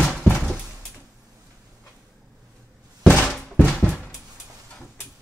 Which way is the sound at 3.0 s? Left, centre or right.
Centre.